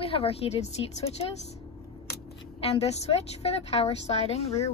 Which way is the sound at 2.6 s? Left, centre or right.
Centre.